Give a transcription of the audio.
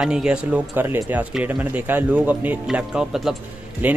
नहीं कैसे लोग कर लेते हैं। आज की डेट में मैंने देखा है लोग अपने लैपटॉप मतलब लेने।